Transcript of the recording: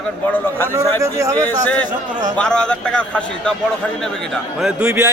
এখন বড় লোক হাজি সাহেব কিনতে এসে 12,000 টাকার খাসি, তা বড় খাসি নেবে কিনা? মানে দুই বিয়াই।